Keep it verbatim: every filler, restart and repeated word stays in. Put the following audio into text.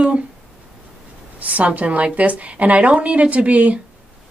Something like this. And I don't need it to be